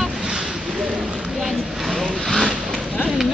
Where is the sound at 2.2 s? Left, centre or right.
Centre.